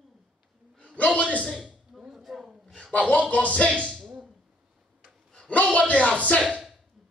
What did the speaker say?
Not what they say, but what God says. Not what they have said.